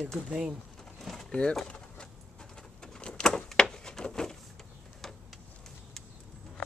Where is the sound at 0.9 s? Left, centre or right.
Centre.